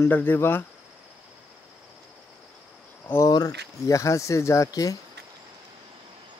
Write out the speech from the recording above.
बंडरदेवा और यहाँ से जाके।